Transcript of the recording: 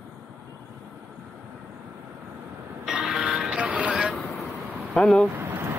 Hello.